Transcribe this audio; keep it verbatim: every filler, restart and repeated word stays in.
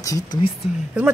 Machito este. Es.